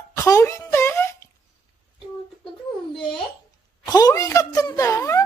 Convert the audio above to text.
거위인데? 거위 같은데?